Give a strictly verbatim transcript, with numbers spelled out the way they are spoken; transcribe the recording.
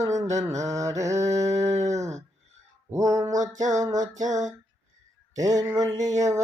இந்த நாடு. ஓ மச்சான் மச்சான் தேன்மல்லிய.